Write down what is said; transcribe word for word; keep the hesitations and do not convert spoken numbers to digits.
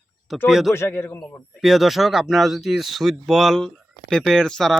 তো প্রিয় বৈশাখ এরকম উঠবে। প্রিয় দর্শক, আপনারা যদি সুইট বল পেঁপের চারা।